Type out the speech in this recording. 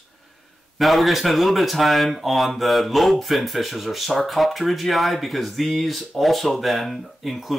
Now we're going to spend a little bit of time on the lobe fin fishes, or Sarcopterygii, because these also then include